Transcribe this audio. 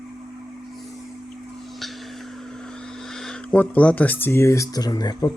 От плата з цієї сторони.